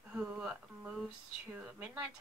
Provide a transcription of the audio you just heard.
who moves to Midnight,